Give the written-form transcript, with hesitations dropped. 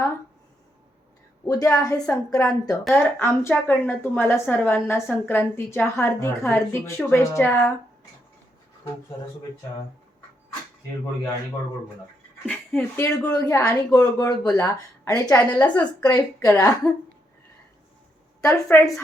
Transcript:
उद्या आहे संक्रांत, तर आमच्याकडनं तुम्हाला सर्वांना संक्रांतीच्या हार्दिक हार्दिक हार्दिक शुभेच्छा. खूप साऱ्या शुभेच्छा. तिळगुळ घ्या आणि गोड गोड बोला. तिळगुळ घ्या आणि गोड गोड बोला आणि चॅनलला सबस्क्राईब करा. तर फ्रेंड्स.